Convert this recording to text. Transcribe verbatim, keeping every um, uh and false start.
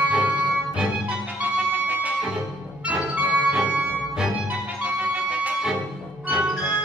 (no speech)